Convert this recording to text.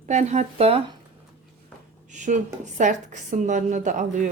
Ben hatta şu sert kısımlarını da alıyorum.